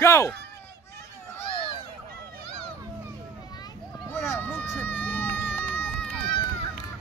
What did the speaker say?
Go! What happened? Who tripped?